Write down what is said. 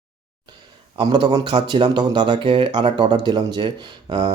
আমরা তখন খাচ্ছিলাম, তখন দাদাকে আর একটা অর্ডার দিলাম যে।